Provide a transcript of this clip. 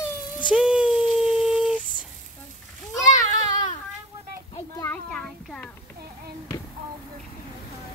Cheese! Yeah! I gotta go. And all.